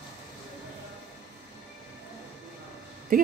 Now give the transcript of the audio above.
ठीक है।